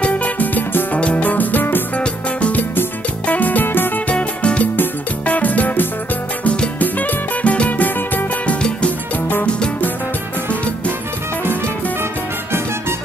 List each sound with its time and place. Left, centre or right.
0.0 s music: left
2.0 s music: left
3.3 s music: left
4.1 s music: left
6.4 s music: centre
6.8 s music: left